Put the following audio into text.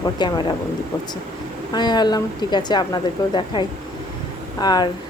আবার ক্যামেরা বন্দি করছে। আমি ভাবলাম ঠিক আছে আপনাদেরকেও দেখাই। আর।